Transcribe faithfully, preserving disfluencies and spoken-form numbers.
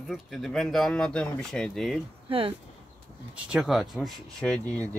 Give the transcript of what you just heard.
Zurt dedi. Ben de anladığım bir şey değil. He. Çiçek açmış şey değildi.